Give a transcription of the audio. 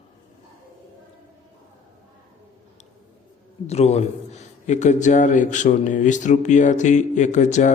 ધ્રોલ 1120 રૂપિયાથી 1000.